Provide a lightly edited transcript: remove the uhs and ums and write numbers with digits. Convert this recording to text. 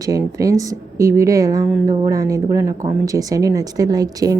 చేయండి ఫ్రెండ్స్. ఈ వీడియో ఎలా ఉందో కూడా అనేది కూడా నాకు కామెంట్ చేసేయండి. నచ్చితే లైక్ చేయండి.